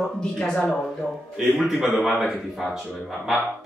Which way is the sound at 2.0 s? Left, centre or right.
Centre.